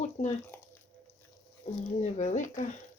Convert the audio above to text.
Невелика.